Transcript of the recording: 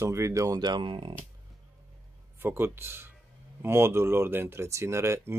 Un video unde am făcut modul lor de întreținere.